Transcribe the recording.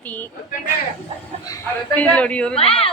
ಇಲ್ಲಿ ನೋಡಿ ಇವರು.